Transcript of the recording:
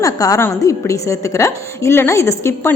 நான் காரம் வந்து இப்படி சேர்த்துக்கிறேன். இல்லைனா இதை ஸ்கிப் பண்ணி.